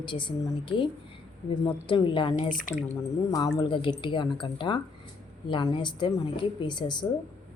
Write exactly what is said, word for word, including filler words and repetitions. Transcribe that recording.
వచ్చేసింది మనకి. ఇవి మొత్తం ఇలా అనేసుకున్నాం మనము, మామూలుగా గట్టిగా అనకంట ఇలా అనేస్తే మనకి పీసెస్.